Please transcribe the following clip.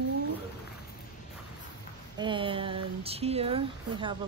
And here we have a